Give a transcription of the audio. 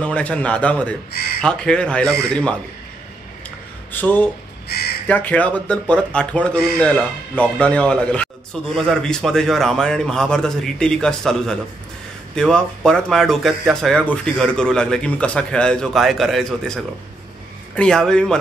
बनवण्याच्या नादामध्ये हा खेळ राहिला कुठेतरी मागे. सो त्या खेळाबद्दल परत आठवण करून द्यायला लॉकडाऊन यावं लागलं. सो 2020मध्ये जेव्हा रामायण आणि महाभारताचं रिटेलिकास्ट चालू झालं तेव्हा परत माझ्या डोक्यात त्या सगळ्या गोष्टी घर करू लागल्या की मी कसा खेळायचो, काय करायचो ते सगळं. आणि यावेळी मी